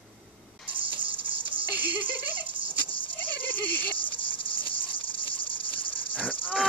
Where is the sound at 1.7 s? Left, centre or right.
Right.